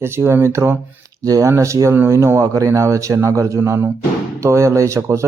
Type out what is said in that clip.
એ સિવાય મિત્રો, જે NSELનું ઇનોવા કરીને આવે છે નાગાર્જુનાનું, તો એ લઈ શકો છો.